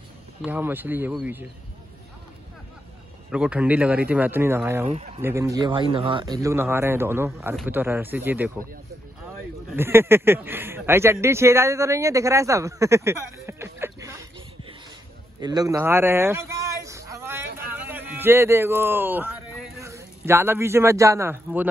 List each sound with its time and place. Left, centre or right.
0.4 s speech: centre
3.3 s speech: centre
4.8 s speech: right
5.2 s speech: centre
9.7 s speech: centre
15.4 s a sound: centre
17.7 s a man's voice: centre